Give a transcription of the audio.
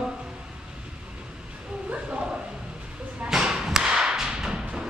Oh, good going.